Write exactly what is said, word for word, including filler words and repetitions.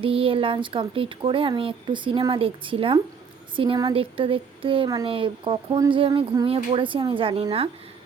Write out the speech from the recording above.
দিয়ে lunch complete করে আমি একটু সিনেমা দেখছিলাম। সিনেমা দেখতে দেখতে মানে কখন যে আমি ঘুমিয়ে পড়েছি আমি জানি না।